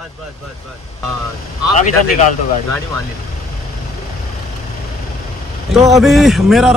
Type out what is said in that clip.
बस बस बस, आप इधर निकाल दो गाड़ी। गाड़ी मान ली। तो अभी मेरा।